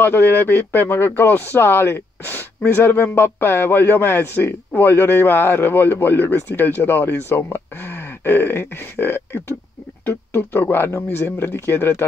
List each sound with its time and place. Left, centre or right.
0.0 s speech: left